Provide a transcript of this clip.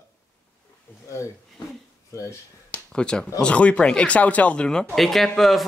Hey, fles. Goed zo. Dat was een goede prank. Ik zou hetzelfde doen hoor. Ik heb